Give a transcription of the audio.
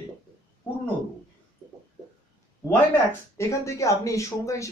পূর্ণরূপ। ওয়াইম্যাক্স এখান থেকে আপনি সংজ্ঞা।